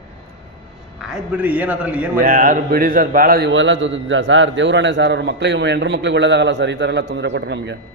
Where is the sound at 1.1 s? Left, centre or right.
Centre.